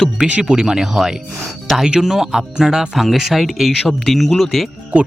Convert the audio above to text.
বেশি পরিমাণে হয়। তাই জন্য আপনারা ফাঙ্গিসাইড এই সব দিনগুলোতে করতে।